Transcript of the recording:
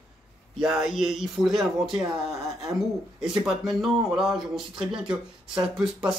Il faudrait inventer un mot. Et c'est pas de maintenant, voilà, on sait très bien que ça peut se passer.